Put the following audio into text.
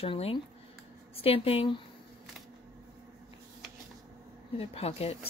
Journaling, stamping, another pocket.